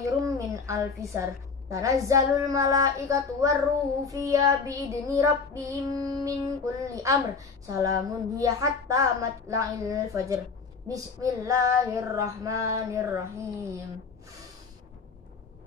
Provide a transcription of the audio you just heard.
Min alfi syahr. Tanazzalul malaikatu warruhu fiha bi'idni rabbihim min kulli amr. Salamun hiya hatta matla'il fajr. Bismillahirrahmanirrahim.